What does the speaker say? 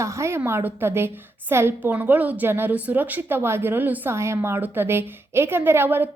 ಸಹಾಯ ಮಾಡುತ್ತದೆ. ಸೆಲ್ ಫೋನ್ಗಳು ಜನರು ಸುರಕ್ಷಿತವಾಗಿರಲು ಸಹಾಯ ಮಾಡುತ್ತದೆ, ಏಕೆಂದರೆ ಅವರು.